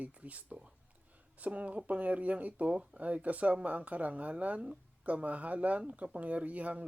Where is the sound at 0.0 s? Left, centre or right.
Right.